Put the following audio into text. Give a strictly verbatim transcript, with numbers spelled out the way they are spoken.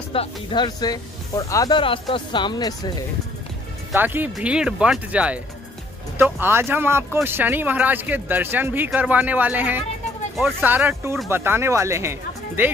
रास्ता इधर से और आधा रास्ता सामने से है, ताकि भीड़ बंट जाए। तो आज हम आपको शनि महाराज के दर्शन भी करवाने वाले हैं और सारा टूर बताने वाले हैं। देख।